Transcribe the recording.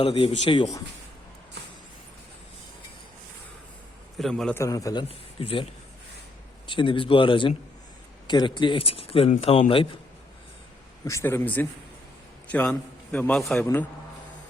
Diye bir şey yok. Fren balataları falan güzel. Şimdi biz bu aracın gerekli eksikliklerini tamamlayıp müşterimizin can ve mal kaybını